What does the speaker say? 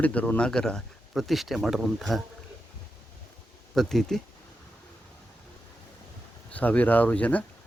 ಮಾಡಿದರು ನಾಗರ ಪ್ರತಿಷ್ಠೆ ಮಾಡಿರುವಂತಹ ಪ್ರತೀತಿ. ಸಾವಿರಾರು ಜನ.